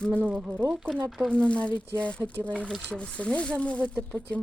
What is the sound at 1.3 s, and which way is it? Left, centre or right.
Speech, centre.